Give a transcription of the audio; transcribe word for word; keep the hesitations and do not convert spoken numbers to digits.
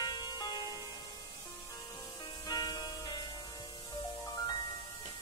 (no speech)